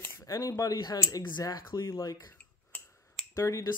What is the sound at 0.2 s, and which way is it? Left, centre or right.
Speech, left.